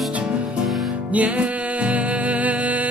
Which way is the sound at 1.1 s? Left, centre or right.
Right.